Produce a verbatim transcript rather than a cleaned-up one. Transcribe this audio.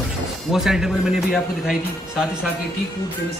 वो centre table मैंने अभी आपको दिखाई थी। साथ ही साथ ये टीक वुड के।